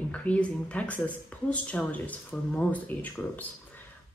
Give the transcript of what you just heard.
Increasing taxes pose challenges for most age groups.